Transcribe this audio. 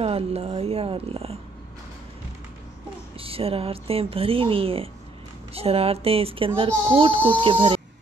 अल्लाह या अल्लाह, शरारतें भरी हुई हैं, शरारतें इसके अंदर कूट कूट के भरे।